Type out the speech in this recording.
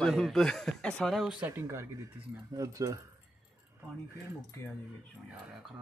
ایہہ سارا اوہ سیٹنگ کر کے دتی سی میں۔ اچھا۔ پانی فیر مک گیا جی وچوں یار، ایہہ خراب۔